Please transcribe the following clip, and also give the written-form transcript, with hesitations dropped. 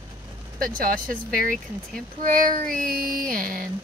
But Josh is very contemporary and